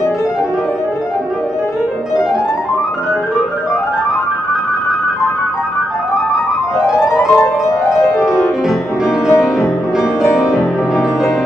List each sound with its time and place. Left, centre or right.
6.8 s music: left
8.6 s music: centre